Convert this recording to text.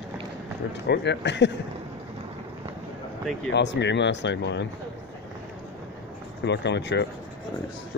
Oh, yeah. Thank you. Awesome game last night, man. Good luck on the trip. Thanks.